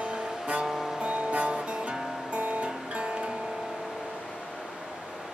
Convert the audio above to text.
(no speech)